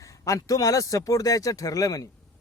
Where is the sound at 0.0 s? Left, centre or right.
Left.